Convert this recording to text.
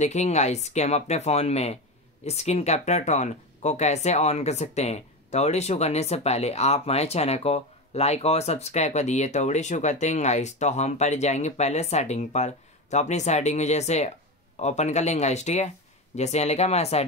देखेंगे गाइस कि हम अपने फ़ोन में screen capture tone को कैसे ऑन कर सकते हैं। तो वीडियो शुरू करने से पहले आप हमारे चैनल को लाइक और सब्सक्राइब कर दीजिए। तो वीडियो शुरू करते हैं गाइस। तो हम पहले जाएंगे पहले सेटिंग पर। तो अपनी सेटिंग में जैसे ओपन कर लेंगे गाइस, ठीक है। जैसे यहाँ लिखा हमारा।